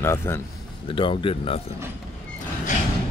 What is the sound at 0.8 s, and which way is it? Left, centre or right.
Speech, left.